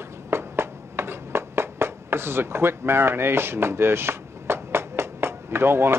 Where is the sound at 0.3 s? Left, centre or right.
Right.